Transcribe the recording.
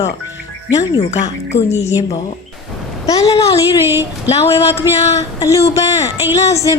မြောက်ညိုကကူညီရင်းပေါ့။ပန်းလှလှလေးတွေလာဝယ်ပါခမညာအလှပန်းအိမ်လာစင်။